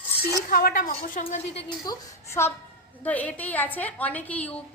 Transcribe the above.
তিল খাওয়াটা মকর সংক্রান্তিতে কিন্তু সব এতেই আছে। অনেকে ইউপি।